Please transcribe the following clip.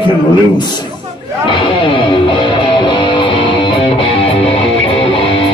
Loose.